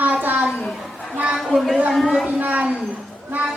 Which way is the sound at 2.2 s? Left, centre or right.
Right.